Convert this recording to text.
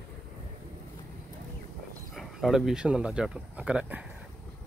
അവിടെ വീശുന്നുണ്ട് ആ ചേട്ടൻ അക്കരെ.